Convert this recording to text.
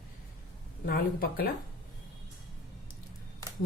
నాలుగు పక్కల.